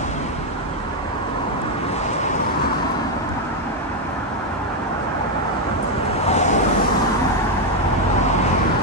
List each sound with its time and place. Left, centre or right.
6.2 s vehicle: left